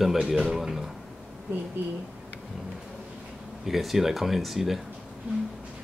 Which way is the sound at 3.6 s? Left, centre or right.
Centre.